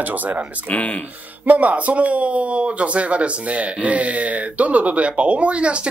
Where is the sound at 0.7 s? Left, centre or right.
Left.